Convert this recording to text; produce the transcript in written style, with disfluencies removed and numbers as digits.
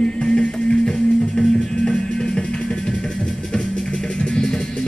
(no speech)